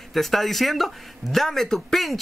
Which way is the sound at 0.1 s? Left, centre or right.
Centre.